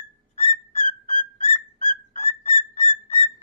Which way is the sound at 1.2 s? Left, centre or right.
Left.